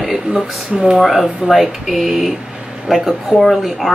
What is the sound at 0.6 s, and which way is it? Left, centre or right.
Speech, right.